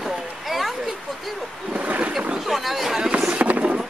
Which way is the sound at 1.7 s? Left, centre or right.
Right.